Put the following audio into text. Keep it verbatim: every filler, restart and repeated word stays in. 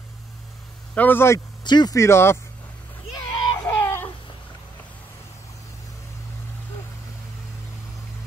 That was like two feet off. Yeah!